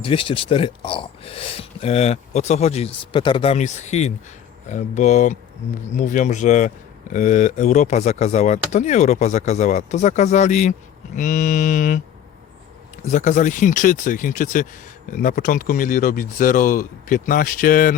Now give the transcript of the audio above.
204A. O co chodzi z petardami z Chin? Bo mówią, że Europa zakazała. To nie Europa zakazała, to zakazali Chińczycy. Chińczycy na początku mieli robić 0,15.